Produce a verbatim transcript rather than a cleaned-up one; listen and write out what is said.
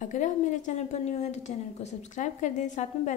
अगर आप मेरे चैनल पर न्यू हैं तो चैनल को सब्सक्राइब कर दें, साथ में बेल।